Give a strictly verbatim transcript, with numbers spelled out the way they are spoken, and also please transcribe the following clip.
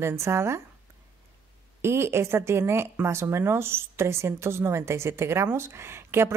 Condensada. Y esta tiene más o menos trescientos noventa y siete gramos, que